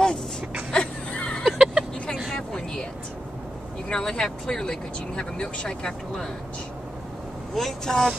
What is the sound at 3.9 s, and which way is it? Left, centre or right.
Speech, centre.